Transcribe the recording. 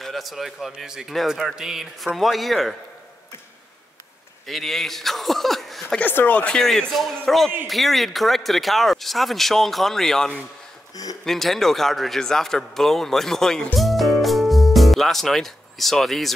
Now that's what I call music. No. 13. From what year? 88. I guess they're all period. They're all period correct to the car. Just having Sean Connery on Nintendo cartridges after blowing my mind. Last night, you saw these.